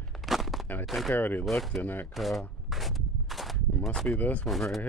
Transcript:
And I think I already looked in that car. It must be this one right here.